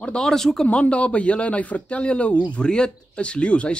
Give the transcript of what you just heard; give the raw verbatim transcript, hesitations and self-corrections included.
Maar daar is ook 'n man daar by julle en hy vertel julle hoe wreed is leeu's. Hy